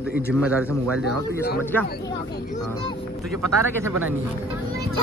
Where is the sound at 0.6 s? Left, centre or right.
Centre.